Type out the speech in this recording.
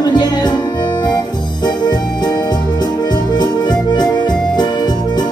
Molière.